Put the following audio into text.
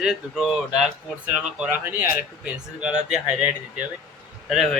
দুটো dark portion আমার করা হয়নি, আর একটু পেন্সিল কালার দিয়ে হাইলাইট দিতে হবে, তাহলে হয়ে।